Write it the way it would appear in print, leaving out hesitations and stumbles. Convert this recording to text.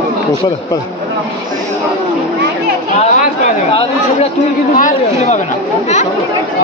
పద పద. ছবিটা তুই কিন্তু খুঁজে পাবে না।